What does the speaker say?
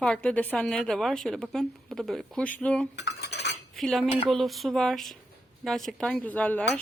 Farklı desenleri de var. Şöyle bakın. Bu da böyle kuşlu. Flamingolusu var. Gerçekten güzeller.